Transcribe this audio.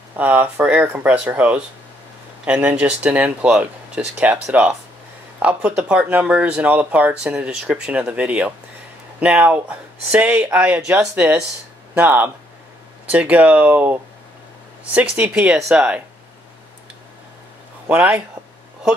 For air compressor hose, and then just an end plug, just caps it off. I'll put the part numbers and all the parts in the description of the video. Now, say I adjust this knob to go 60 psi. When I hook